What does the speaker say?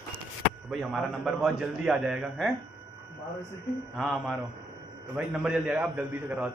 तो भाई हमारा नंबर बहुत जल्दी आ जाएगा, हैं? हाँ मारो। तो भाई नंबर जल्दी आएगा, आप जल्दी से करवाओ।